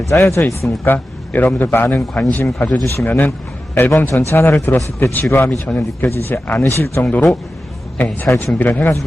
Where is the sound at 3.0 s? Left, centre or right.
Left.